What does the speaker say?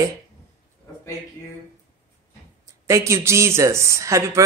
Thank you. Thank you, Jesus. Happy birthday.